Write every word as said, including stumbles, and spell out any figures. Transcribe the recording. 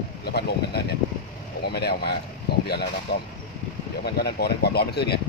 แล้วพัดลมมันนั่นเนี่ย ผมก็ไม่ได้เอามาสองเดือนแล้วนะซ่อม เดี๋ยวมันก็นั่นพอนั้นความร้อนมันขึ้นไง